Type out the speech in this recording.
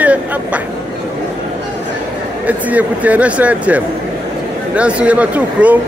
Aba. Eti yɛkuta national anthem, nanso yɛbɛto kuro.